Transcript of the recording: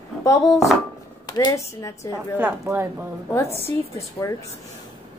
Bubbles, this, and that's it, really. Not bubbles. Let's see if this works.